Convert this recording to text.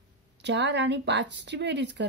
4 आणि 5ची बेरीज करा.